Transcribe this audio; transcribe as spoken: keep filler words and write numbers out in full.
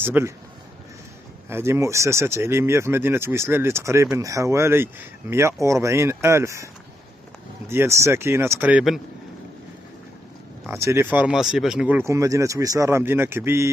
الزبل. هذه مؤسسة تعليمية في مدينة ويسلان اللي تقريبا حوالي مئة وأربعين ألف ديال الساكنة تقريبا. عرفتي les pharmacies باش نقول لكم مدينة ويسلان راه مدينة كبيرة.